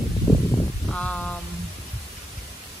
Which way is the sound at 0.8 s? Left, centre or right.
Centre.